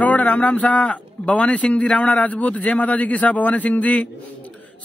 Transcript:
राम राम सा। भवानी सिंह जी रावणा राजपूत, जय माता जी की सा भवानी सिंह जी।